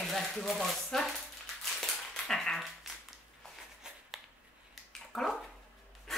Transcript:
Il primo posto. Eccolo.